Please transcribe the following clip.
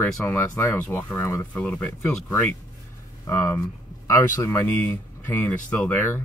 Brace on last night. I was walking around with it for a little bit. It feels great. Obviously, my knee pain is still there.